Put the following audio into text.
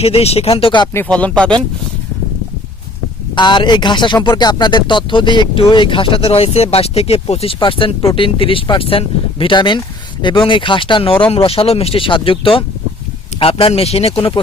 দিই, সেখান থেকে আপনি ফলন পাবেন। আর এই ঘাসটা সম্পর্কে আপনাদের তথ্য দিই একটু। এই ঘাসটাতে রয়েছে 22 থেকে 25% প্রোটিন, 30% ভিটামিন এবং এই ঘাসটা নরম, রসালো, মিষ্টি স্বাদযুক্ত। আপনার মেশিনে কোনো